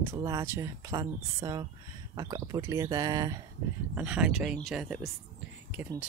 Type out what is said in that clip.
Larger plants, so I've got a buddleia there and hydrangea that was given to